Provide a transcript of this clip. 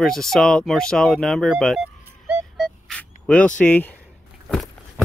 Is a solid, more solid number, but we'll see.